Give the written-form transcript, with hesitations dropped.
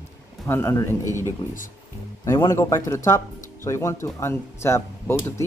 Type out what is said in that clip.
180 degrees. Now you want to go back to the top, so you want to untap both of these.